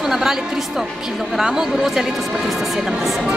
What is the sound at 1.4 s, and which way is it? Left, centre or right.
Speech, centre.